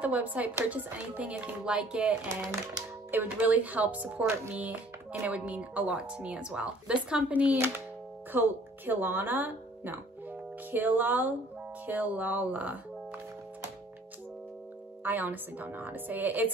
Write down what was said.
The website, purchase anything if you like it, and it would really help support me, and it would mean a lot to me as well. This company, Kilala. I honestly don't know how to say it. It's